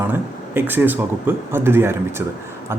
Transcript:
Excise വകുപ്പ് പദ്ധതി ആരംഭിച്ചത്.